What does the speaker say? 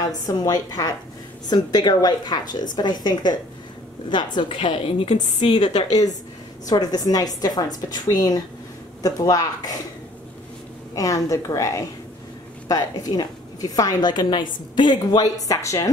Some bigger white patches, but I think that that's okay. And you can see that there is sort of this nice difference between the black and the gray. But if you find like a nice big white section,